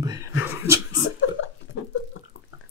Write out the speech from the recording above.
Bene.